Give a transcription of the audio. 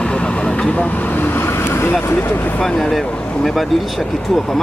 Kwa ratiba, ila tulichokifanya leo tumebadilisha kituo kwa